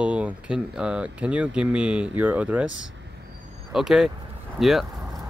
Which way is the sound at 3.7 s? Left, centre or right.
Centre.